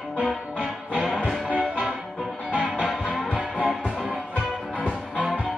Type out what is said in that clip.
(no speech)